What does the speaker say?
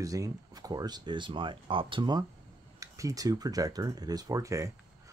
Using, of course, is my Optoma P2 projector. It is 4K.